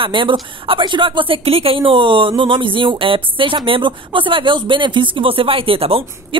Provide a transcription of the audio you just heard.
Membro. A partir da hora que você clica aí no nomezinho, seja membro, você vai ver os benefícios que você vai ter, tá bom? E